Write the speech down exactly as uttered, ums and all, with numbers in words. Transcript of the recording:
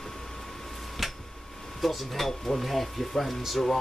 Doesn't help when half your friends are